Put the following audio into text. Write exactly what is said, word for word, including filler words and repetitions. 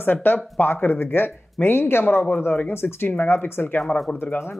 Setup பார்க்கறதுக்கு main camera பொறுத்த வரைக்கும் sixteen mega pixel camera கொடுத்துருக்காங்க.